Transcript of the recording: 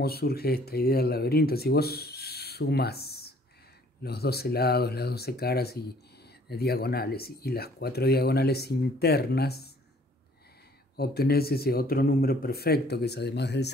Surge esta idea del laberinto? Si vos sumás los 12 lados, las 12 caras y diagonales y las 4 diagonales internas, obtenés ese otro número perfecto que es, además del